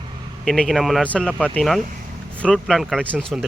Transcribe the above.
இன்றைக்கி நம்ம நர்சரியில் பார்த்தீங்கன்னா fruit plant collections வந்து.